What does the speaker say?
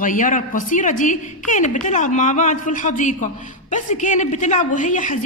الصغيرة القصيرة دي كانت بتلعب مع بعض في الحديقة، بس كانت بتلعب وهي حزينة.